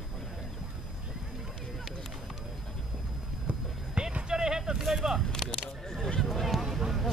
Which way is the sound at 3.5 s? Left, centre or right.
Right.